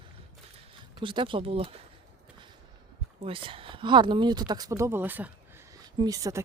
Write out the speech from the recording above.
Дуже тепло було. Ось. Гарно, мені тут так сподобалося. Місце таке.